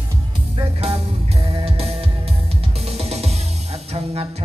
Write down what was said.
เด้อคำแพง อัทงัด